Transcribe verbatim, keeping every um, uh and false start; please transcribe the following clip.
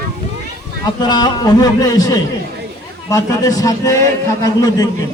আপনারা অভিভাবকরা এসে বাচ্চাদের সাথে খাতাগুলো দেখবেন।